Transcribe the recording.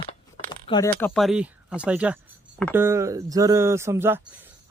काड्या कपारी असायच्या. कुठं जर समजा.